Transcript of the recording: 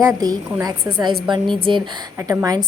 দিই কোনো এক্সারসাইজ বা নিজের একটা মাইন্ড।